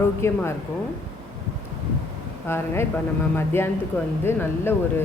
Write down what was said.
ஆரோக்கியமாக இருக்கும். பாருங்கள், இப்போ நம்ம மத்தியானத்துக்கு வந்து நல்ல ஒரு